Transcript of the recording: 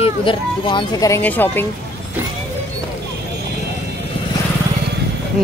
उधर दुकान से करेंगे शॉपिंग।